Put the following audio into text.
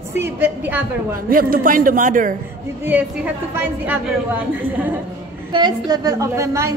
See the other one. We have to find the mother. Yes, you have to find the other one. First level of the mine.